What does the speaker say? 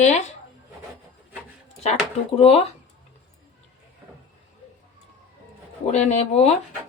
চার টুকরো করে নেব।